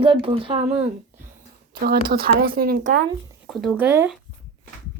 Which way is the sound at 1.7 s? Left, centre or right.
Right.